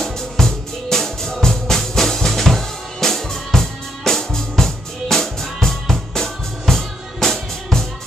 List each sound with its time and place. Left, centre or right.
0.0 s music: centre